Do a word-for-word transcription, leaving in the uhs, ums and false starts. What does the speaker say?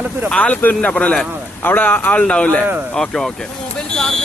ആലത്തൂരിന്റെ അപ്പുറം അല്ലേ? അവിടെ ആളുണ്ടാവും അല്ലേ? Okay okay.